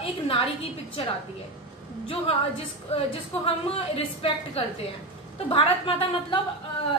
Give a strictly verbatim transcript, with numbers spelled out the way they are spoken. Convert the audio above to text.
एक नारी की पिक्चर आती है जो जिस जिसको हम रिस्पेक्ट करते हैं। तो भारत माता मतलब।